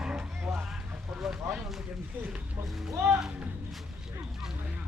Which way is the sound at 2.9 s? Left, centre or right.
Right.